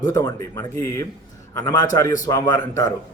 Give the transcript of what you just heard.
అద్భుతం అండి. మనకి అన్నమాచార్య స్వామివారు అంటారు.